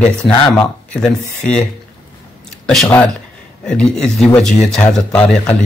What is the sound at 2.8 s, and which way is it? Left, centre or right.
Speech, centre.